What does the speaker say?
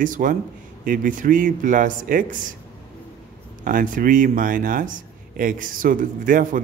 This one, it will be 3 plus x and 3 minus x. So therefore,